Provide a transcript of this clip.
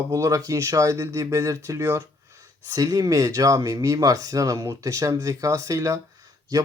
Olarak inşa edildiği belirtiliyor. Selimiye Camii Mimar Sinan'ın muhteşem zekasıyla.